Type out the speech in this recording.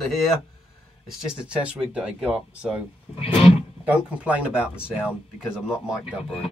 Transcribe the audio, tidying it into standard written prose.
Here, it's just a test rig that I got, so don't complain about the sound because I'm not mic'd up or anything.